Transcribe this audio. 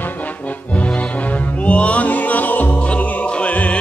Quanno 'a notte nun te.